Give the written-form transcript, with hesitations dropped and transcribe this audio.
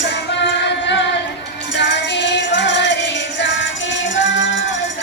समाधान जागे वारे जागे.